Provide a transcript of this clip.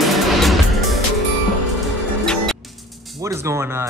What is going on,